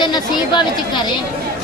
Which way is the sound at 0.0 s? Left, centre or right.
Centre.